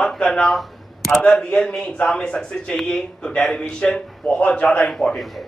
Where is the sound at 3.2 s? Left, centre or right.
Centre.